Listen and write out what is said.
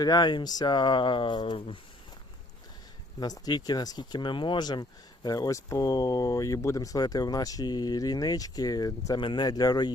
Розширяємося настільки, наскільки ми можемо. Ось і будемо селити в наші рійнички. Це ми не для роїв.